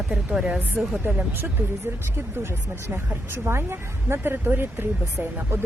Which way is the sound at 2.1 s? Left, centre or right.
Right.